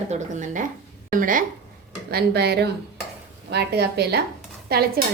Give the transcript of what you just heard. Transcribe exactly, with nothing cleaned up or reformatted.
കൊടുക്കുന്നുണ്ട്. നമ്മുടെ വൻപയറും വാട്ടുകപ്പയെല്ലാം തിളച്ച്.